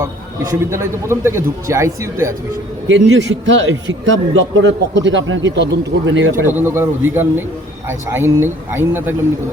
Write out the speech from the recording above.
বিশ্ববিদ্যালয় তো প্রথম থেকে ঢুকছে, আইসিইউতে আছে বিশ্ববিদ্যালয়। কেন্দ্রীয় শিক্ষা শিক্ষা দপ্তরের পক্ষ থেকে আপনারা কি তদন্ত করবেন এই ব্যাপারে? তদন্ত করার অধিকার নেই, আইন নেই, আইন না থাকলে আপনি কোনো।